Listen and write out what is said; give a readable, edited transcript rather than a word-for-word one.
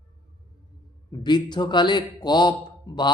বৃদ্ধকালে কফ বা।